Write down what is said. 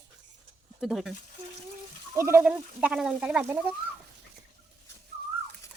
তুই ধরে। এই দুটো দেখানো যাবে না, তাহলে ভাববে না যে।